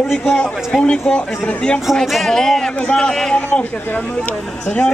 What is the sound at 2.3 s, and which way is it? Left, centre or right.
Speech, centre.